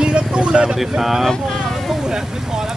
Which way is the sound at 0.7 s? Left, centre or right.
Centre.